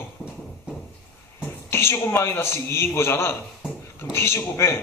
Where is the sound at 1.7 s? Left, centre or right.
Left.